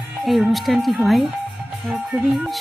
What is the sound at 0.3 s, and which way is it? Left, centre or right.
Speech, centre.